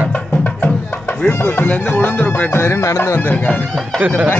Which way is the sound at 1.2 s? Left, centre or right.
Left.